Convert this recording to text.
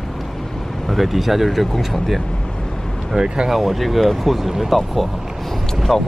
OK，底下就是这个工厂店。OK，看看我这个裤子有没有到货哈，到货。